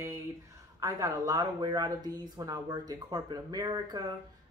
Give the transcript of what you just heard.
I got a lot of wear out of these when I worked in corporate America.